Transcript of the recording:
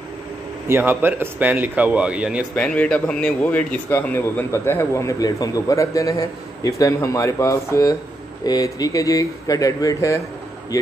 यहाँ पर स्पैन लिखा हुआ आ गया, यानी स्पैन वेट। अब हमने वो वेट जिसका हमने वज़न पता है वो हमने प्लेटफॉर्म के ऊपर रख देना है। इस टाइम हमारे पास 3 kg का डेड वेट है, ये।